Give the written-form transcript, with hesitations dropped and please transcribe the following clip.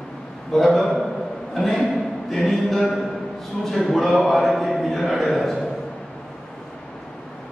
બરાબર? અને તેની અંદર શું છે? ગોળાઓ આ રીતે એકબીજાને અડેલા છે.